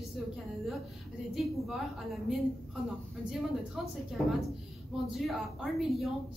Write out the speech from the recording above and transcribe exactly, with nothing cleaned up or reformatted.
Au Canada a été découvert à la mine Renard, un diamant de trente-sept carats vendu à un million.